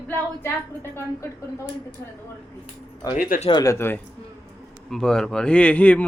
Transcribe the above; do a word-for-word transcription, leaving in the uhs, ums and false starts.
ब्लाऊजच्या आकृत्या काढून कट करून तो इथे ठेवल्यात वरती. अहो, इथं ठेवल्यात होय. बर बर. ही ही.